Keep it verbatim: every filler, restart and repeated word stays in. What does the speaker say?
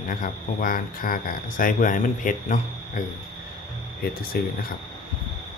นะครับ เพราะว่าข่าก็ใส่เพื่อให้มันเผ็ดเนาะเออ เผ็ดซื่อๆนะครับ